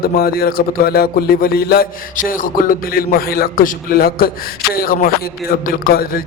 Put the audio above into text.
മാതി റഖബത്തു അലാ കുല്ലി വലിയില്ലാഹി ശൈഖ് കുല്ലു ദലീൽ മുഹീൽ ഹഖ് ശുബ്ലുൽ ഹഖ് ശൈഖ് മുഹീദ്ദീൻ അബ്ദുൽ ഖാദിർ.